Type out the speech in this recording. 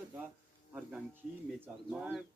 Դա հարգանքի, մեծարման։